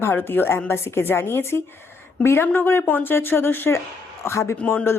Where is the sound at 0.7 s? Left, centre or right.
Left.